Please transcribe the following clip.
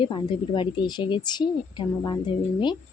বান্ধবীর বাড়িতে এসে গেছি, এটা আমার বান্ধবীর মেয়ে।